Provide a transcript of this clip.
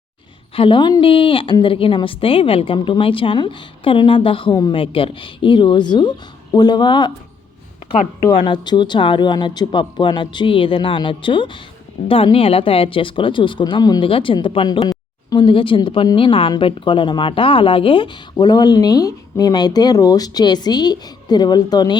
Hello అండి, అందరికీ నమస్తే. Welcome to my channel Karuna the home maker. ఈరోజు ఉలవ కట్టు అనొచ్చు, చారు అనొచ్చు, పప్పు అనొచ్చు, ఏదైనా అనొచ్చు. దాన్ని ఎలా తయారు చేసుకోవాలో చూసుకుందాం. ముందుగా చింతపండుని నానబెట్టుకోవాలన్నమాట. అలాగే ఉలవల్ని మేమైతే రోస్ట్ చేసి తిరువలతోని.